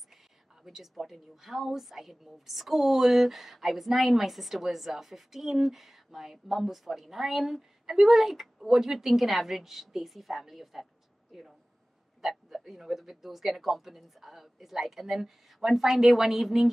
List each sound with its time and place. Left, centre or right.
0.7 s a woman's voice: centre